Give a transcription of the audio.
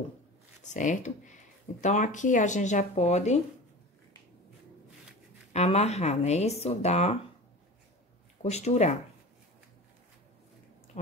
Certo? Então, aqui a gente já pode amarrar, né? Isso dá costurar.